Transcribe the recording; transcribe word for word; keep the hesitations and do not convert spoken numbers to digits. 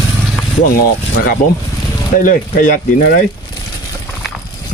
ถั่วงอกนะครับผม ได้เลยใครอยากกินอะไร